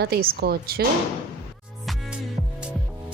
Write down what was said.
తీసుకోవచ్చు.